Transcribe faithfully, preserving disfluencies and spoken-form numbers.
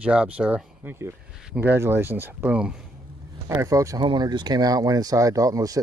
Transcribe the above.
Job, sir. Thank you. Congratulations. Boom. All right, folks, the homeowner just came out, went inside. Dalton was sitting.